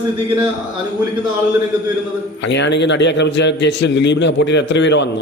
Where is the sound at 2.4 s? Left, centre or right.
Left.